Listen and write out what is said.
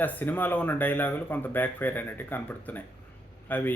ఆ సినిమాలో ఉన్న డైలాగులు కొంత బ్యాక్ ఫైర్ అనేటివి కనపడుతున్నాయి. అవి.